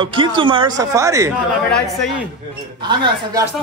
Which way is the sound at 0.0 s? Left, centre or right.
Centre.